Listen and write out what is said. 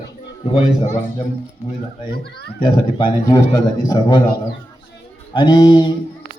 किंवा हे सर्वांच्यामुळे झालं आहे. त्यासाठी पाण्याची व्यवस्था झाली, सर्व झालं आणि.